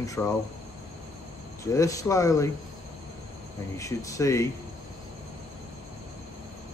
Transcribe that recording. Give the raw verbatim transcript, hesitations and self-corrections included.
Control, just slowly, and you should see.